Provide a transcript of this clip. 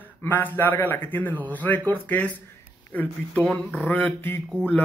más larga, la que tiene los récords, que es el pitón reticulatus.